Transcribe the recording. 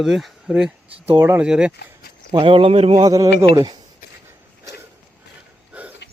അത് ഒരു തോടാണ്, ചെറിയ മഴവെള്ളം വരുമ്പോൾ മാത്രമുള്ള തോട്.